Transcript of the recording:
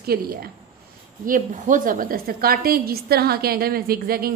के लिए है। ये बहुत ज़बरदस्त है। काटें जिस तरह के एंगल में, ज़िगज़ैगिंग।